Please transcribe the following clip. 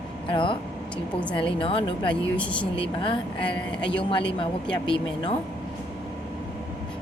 အဲ့တော့ဒီပုံစံလေးနော် no bra ရိုးရိုးရှင်းရှင်းလေးပါ။အဲအယုံမလေးမှာဝတ်ပြပေးမယ်နော်။